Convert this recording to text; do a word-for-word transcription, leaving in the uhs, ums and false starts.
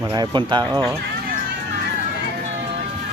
Marami pong tao, oh.